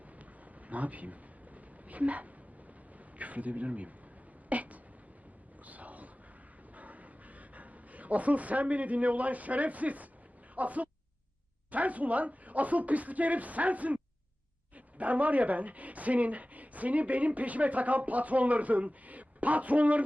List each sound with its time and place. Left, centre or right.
0.7 s speech: right
4.4 s a sound: right
10.5 s speech: right